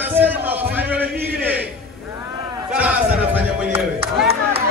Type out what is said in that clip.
Sema wafanye wengine, sasa nafanya mwenyewe.